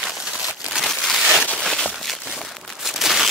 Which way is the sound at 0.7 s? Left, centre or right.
Centre.